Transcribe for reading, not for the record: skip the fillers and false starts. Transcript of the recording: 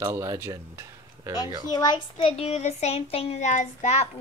The legend. There we go. And he likes to do the same things as that.